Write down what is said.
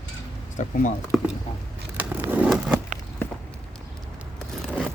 Так помало.